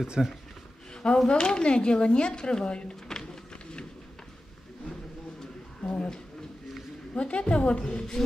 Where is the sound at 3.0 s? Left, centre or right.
Centre.